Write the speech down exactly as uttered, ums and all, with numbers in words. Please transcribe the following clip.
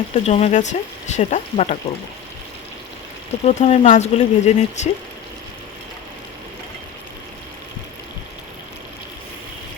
একটা জমে গেছে, সেটা বাটা করব। তো প্রথমে মাছগুলি ভেজে নিচ্ছি।